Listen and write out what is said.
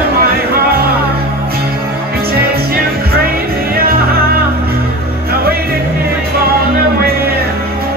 My heart, it says you're crazy, uh-huh. Waiting for the wind.